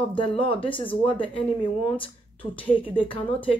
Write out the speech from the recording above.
Of the Lord, this is what the enemy wants to take. They cannot take.